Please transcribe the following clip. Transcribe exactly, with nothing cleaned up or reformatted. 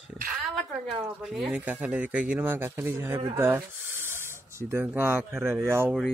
ꯁꯤꯗꯅꯦ ꯀꯥꯈꯠꯂꯛꯏ꯫ ꯀꯩꯒꯤꯅꯣ ꯃꯥ ꯀꯥꯈꯠꯂꯛꯏꯁꯦ ꯍꯥꯏꯕꯗ ꯁꯤꯗ ꯉꯥ ꯈꯔ ꯌꯥꯎꯔꯤ꯫